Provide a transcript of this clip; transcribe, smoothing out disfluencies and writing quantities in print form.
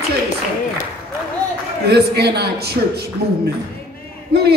Tell you something. This anti-church movement. Let me